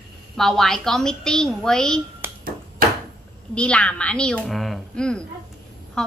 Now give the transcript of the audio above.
Bà ngoại có meeting với đi làm mà nhiều. Ừ. Ừ.